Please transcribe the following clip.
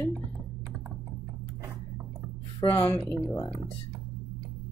From England.